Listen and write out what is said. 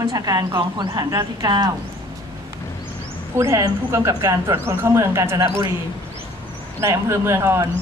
บัญชาการกองพลทหารราบที่ 9 ผู้แทนผู้กำกับการตรวจคนเข้าเมืองกาญจนบุรี ในอำเภอเมืองทร